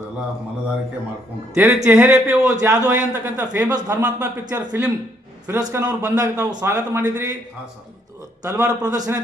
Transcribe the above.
ಎಲ್ಲ ಮನದಾರಿಕೆ ಮಾಡಿಕೊಂಡ್ರು. ತೇರೆ ಚೆಹರೆ ಪೇ ವೋ ಜಾದು ಹೈ ಅಂತಕ್ಕಂಥ famous ಧರ್ಮಾತ್ಮ picture film Firoz Khan ಅವ್ರು ಬಂದಾಗ ತಾವು ಸ್ವಾಗತ ಮಾಡಿದ್ರಿ. ಹಾಂ ಸರ್. ತಲ್ವಾರ್ ಪ್ರದರ್ಶನ.